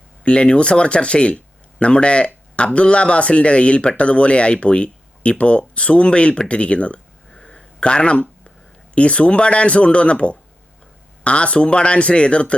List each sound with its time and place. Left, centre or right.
0.3 s speech: left
7.3 s a sound: centre
7.8 s speech: left